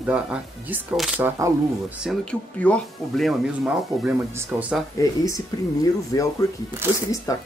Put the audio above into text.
A descalçar a luva, sendo que o pior problema mesmo, o maior problema de descalçar é esse primeiro velcro aqui. Depois que ele está